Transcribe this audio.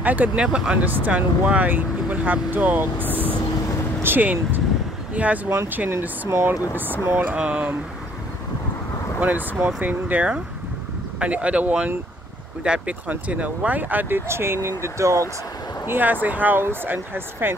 I could never understand why people have dogs chained. He has one chain in the small, with the small, one of the small thing there, and the other one with that big container. Why are they chaining the dogs? He has a house and has fence.